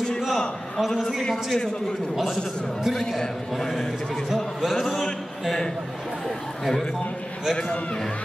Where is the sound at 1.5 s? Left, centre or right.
Centre.